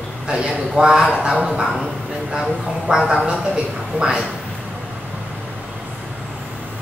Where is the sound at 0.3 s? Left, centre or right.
Centre.